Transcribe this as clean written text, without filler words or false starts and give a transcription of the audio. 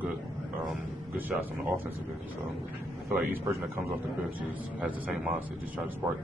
Good shots on the offensive end. So I feel like each person that comes off the bench has the same mindset, just try to spark.